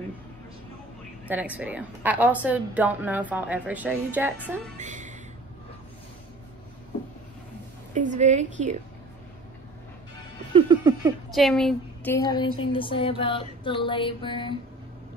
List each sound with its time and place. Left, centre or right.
1.3 s a woman's voice: centre
4.7 s a woman's voice: right
7.9 s a woman's voice: right
10.5 s music: centre
11.3 s a woman's voice: centre
12.7 s music: left